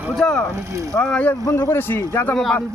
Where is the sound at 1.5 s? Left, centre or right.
Left.